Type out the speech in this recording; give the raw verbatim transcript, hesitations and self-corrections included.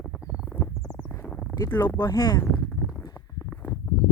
ติดลบบ่แห้ง